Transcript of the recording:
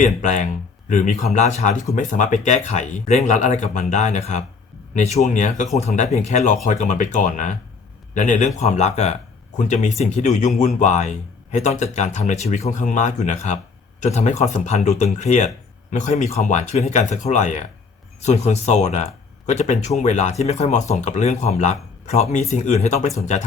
ปลี่ยนแปลง หรือมีความล่าช้าที่คุณไม่สามารถไปแก้ไข เร่งรัดอะไรกับมันได้นะครับ ในช่วงนี้ก็คงทำได้เพียงแค่รอคอยกับมันไปก่อนนะ และในเรื่องความรักอ่ะคุณจะมีสิ่งที่ดูยุ่งวุ่นวายให้ต้องจัดการทำในชีวิตค่อนข้างมากอยู่นะครับ จนทำให้ความสัมพันธ์ดูตึงเครียด ไม่ค่อยมีความหวานชื่นให้กันสักเท่าไหร่อ่ะ ส่วนคนโสดอ่ะก็จะเป็นช่วงเวลาที่ไม่ค่อยเหมาะสมกับเรื่องความรัก เพราะมีสิ่งอื่นให้ต้องไปสนใจ